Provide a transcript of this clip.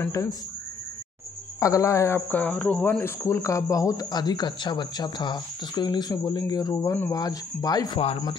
Sentence. अगला है आपका, रोहन स्कूल का बहुत अधिक अच्छा बच्चा था। तो इसको इंग्लिश में बोलेंगे रोहन was by far.